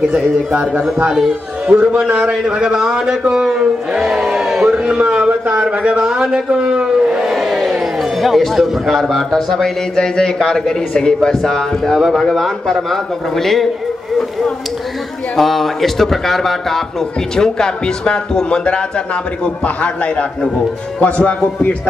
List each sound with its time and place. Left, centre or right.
0.1 s a man's voice: centre
4.6 s a man's voice: centre
7.2 s crowd: centre
8.2 s a man's voice: centre
9.3 s a man's voice: centre
15.3 s a man's voice: centre